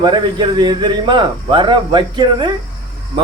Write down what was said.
வர வைக்கிறது எது தெரியுமா? வர வைக்கிறது.